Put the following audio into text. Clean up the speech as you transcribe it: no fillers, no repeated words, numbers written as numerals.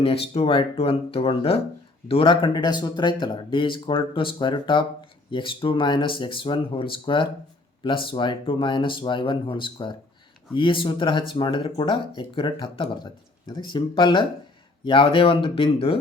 X2 y2 ಅಂತ ತೊಗೊಂಡು ದೂರ ಕಂಡುಹಿಡಿಯೋ ಸೂತ್ರ ಐತಲ್ಲ, d is equal to square root of x2 minus x1 whole square plus y2 minus y1 whole square. ಈ ಸೂತ್ರ ಹಚ್ಚಿ ಮಾಡಿದ್ರೆ ಕೂಡ ಎಕ್ಯುರೇಟ್ 10 ಬರ್ತೈತಿ. ಅದಕ್ಕೆ ಸಿಂಪಲ್, ಯಾವುದೇ ಒಂದು ಬಿಂದು.